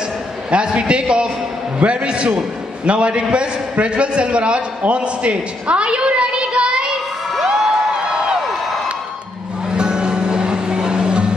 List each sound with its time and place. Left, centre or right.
0.5 s a man's voice: right
7.4 s a sound: centre
9.7 s music: right